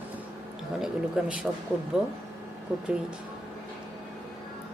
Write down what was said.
এখন এগুলোকে আমি সব কুটবো, কুটি।